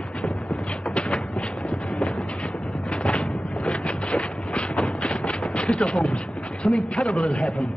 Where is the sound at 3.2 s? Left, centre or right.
Centre.